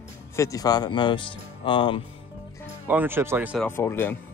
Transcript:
55 at most. Longer trips, like I said, I'll fold it in.